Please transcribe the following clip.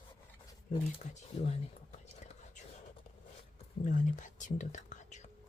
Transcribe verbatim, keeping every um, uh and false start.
여기까지, 요 안에 거까지 다 가죽. 요 안에 받침도 다 가죽.